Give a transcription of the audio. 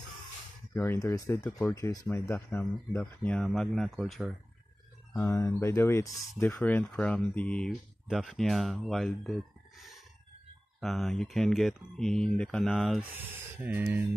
If you are interested to purchase my Daphnia Magna culture. And by the way, it's different from the Daphnia wild that you can get in the canals and